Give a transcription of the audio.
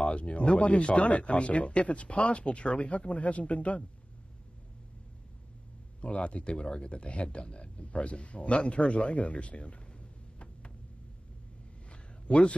Bosnia. Nobody's done it. I mean, if it's possible, Charlie, how come it hasn't been done? Well, I think they would argue that they had done that, the president. Not in terms that I can understand. What is